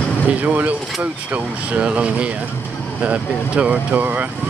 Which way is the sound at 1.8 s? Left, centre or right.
Right.